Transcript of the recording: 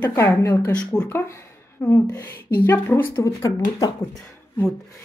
Такая мелкая шкурка. Вот. И я просто вот как бы вот так вот. Вот.